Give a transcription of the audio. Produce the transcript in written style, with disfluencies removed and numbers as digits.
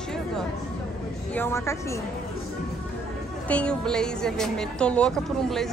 Ó. E é um macaquinho. Tem o blazer vermelho. Tô louca por um blazer.